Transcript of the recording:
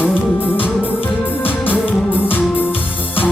오늘도.